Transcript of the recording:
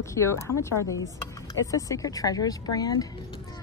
Cute. How much are these? It's a Secret Treasures brand.